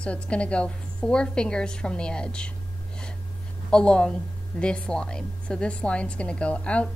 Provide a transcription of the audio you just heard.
So it's going to go 4 fingers from the edge along this line. So this line's going to go out.